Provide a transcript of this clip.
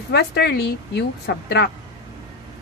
If westerly, you subtract.